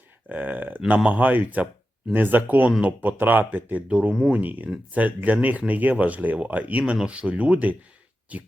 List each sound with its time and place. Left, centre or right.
0.3 s speech: centre